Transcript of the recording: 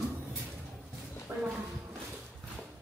Hola.